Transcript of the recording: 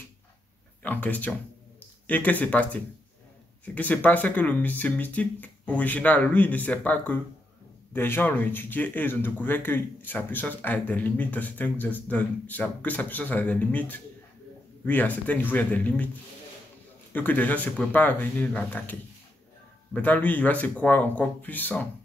En question. Et qu'est-ce qui se passe-t-il? Ce qui se passe, c'est que ce mystique original, lui, ne sait pas que des gens l'ont étudié et ils ont découvert que sa puissance a des limites, que sa puissance a des limites. Oui, à certains niveaux, il y a des limites. Et que des gens se préparent à venir l'attaquer. Maintenant, lui, il va se croire encore puissant.